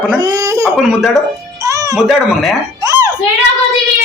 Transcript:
ಅಪ್ಪನ ಮುದ್ದಾಡು, ಮುದ್ದಾಡು ಮಗನೇ.